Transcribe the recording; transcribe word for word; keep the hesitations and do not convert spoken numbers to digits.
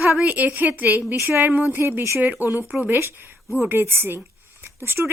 ভাবেই এক্ষেত্রে বিষয়ের মধ্যে বিষয়ের অনুপ্রবেশ ঘটেছে। তো স্টুডেন্ট।